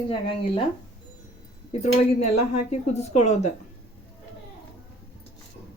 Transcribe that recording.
ಆಗಂಗಿಲ್ಲ. ಇದ್ರೊಳಗೆ ಇದನ್ನೆಲ್ಲ ಹಾಕಿ ಕುದಿಸ್ಕೊಳ್ಳೋದು.